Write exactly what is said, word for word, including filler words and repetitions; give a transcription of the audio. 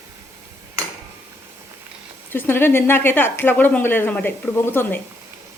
చూస్తున్నారుగా, నిన్నాకైతే అట్లా కూడా పొంగలేదు అనమాట, ఇప్పుడు పొంగుతుంది.